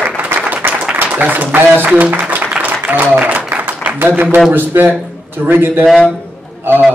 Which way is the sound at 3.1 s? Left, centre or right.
Right.